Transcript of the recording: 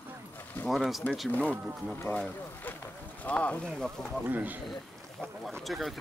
Moram s nečim notebook napajat. Kužiš? Čekaj.